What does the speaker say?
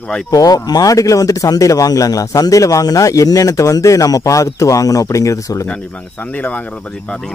வாய்ப்பு. இப்போ மாடுகளை வந்துட்டு சந்தையில வாங்கலாங்களா? சந்தையில வாங்கினா என்னென்னத்தை வந்து நம்ம பார்த்து வாங்கணும் அப்படிங்கறது சொல்லுங்க. கண்டிப்பாங்க. சந்தையில வாங்குறத பத்தி பாத்தீங்கன்னா.